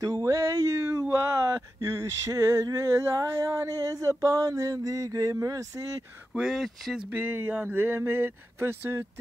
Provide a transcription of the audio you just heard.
The way you are, you should rely on His abundantly great mercy, which is beyond limit for certain.